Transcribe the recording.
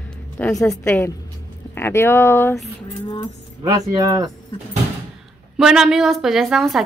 Entonces, adiós. Nos vemos. Gracias. Bueno, amigos, pues ya estamos aquí.